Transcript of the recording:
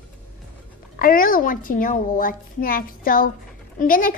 I really want to know what's next, so I'm gonna